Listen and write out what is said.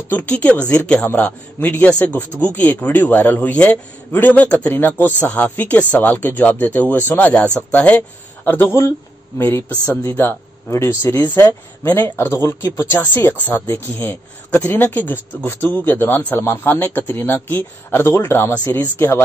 तुर्की के वजीर के हमरा मीडिया से गुफ्तगू की एक वीडियो वायरल हुई है। वीडियो में कतरीना को सहाफ़ी के सवाल के जवाब देते हुए सुना जा सकता है। अर्तुगरुल मेरी पसंदीदा वीडियो सीरीज है, मैंने अर्तुगरुल की 85 अक़सात देखी हैं। कतरीना की गुफ्तगू के दौरान सलमान खान ने कतरीना की Ertugrul drama series के हवाले।